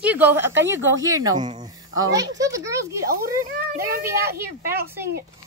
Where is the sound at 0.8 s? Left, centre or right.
Right.